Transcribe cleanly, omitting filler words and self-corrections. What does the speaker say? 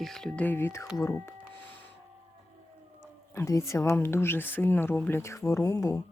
Людей від хвороб. Дивіться, вам дуже сильно роблять хворобу.